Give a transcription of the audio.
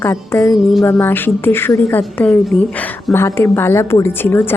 কাত্যায়নী বা মা সিদ্ধেশ্বরী কাত্যায়নীর হাতের বালা পড়েছিল।